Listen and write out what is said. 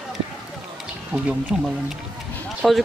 고기 엄청 말랐네. 자주.